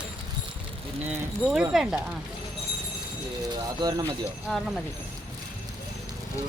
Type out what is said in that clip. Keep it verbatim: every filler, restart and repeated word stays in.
പിന്നെ ഗൂഗിൾ പേ ഉണ്ടോ? ആ. ഏ, അതൊരെണ്ണം മതിയോ? ഒരെണ്ണം മതി.